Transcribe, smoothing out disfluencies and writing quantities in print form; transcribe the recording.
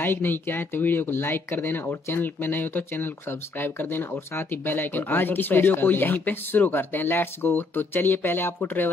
Like नहीं किया है तो वीडियो को लाइक कर देना और चैनल पे नए हो तो चैनल को सब्सक्राइब कर देना और साथ ही बेल आइकन। आज की इस वीडियो को यहीं पे शुरू करते हैं, let's go. तो चलिए पहले आपको ट्रेवर।